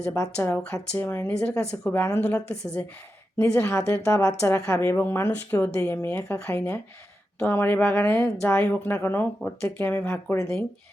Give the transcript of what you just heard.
যে বাচ্চারাও খাচ্ছে, মানে নিজের কাছে খুব আনন্দ লাগতেছে যে নিজের হাতের তা বাচ্চারা খাবে এবং মানুষকেও দেই, আমি একা খাই না। তো আমার এই বাগানে যাই হোক না কেন প্রত্যেককে আমি ভাগ করে দিই।